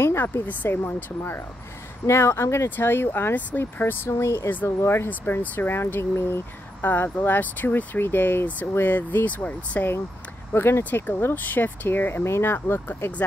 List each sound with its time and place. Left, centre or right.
0.0 s a sound: left
0.7 s speech: left
2.0 s speech: left
2.8 s speech: left
4.1 s speech: left
4.6 s speech: left